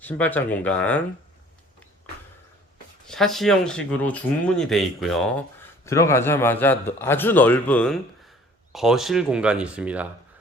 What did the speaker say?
신발장 공간, 샤시 형식으로 중문이 되어 있고요. 들어가자마자 아주 넓은 거실 공간이 있습니다.